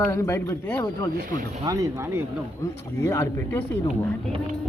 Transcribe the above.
అని బయట పెడితే వచ్చిన వాళ్ళు తీసుకుంటారు. రాని రాని అది ఆడ పెట్టేసి నువ్వు.